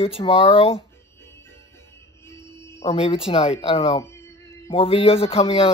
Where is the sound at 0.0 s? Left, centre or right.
Left.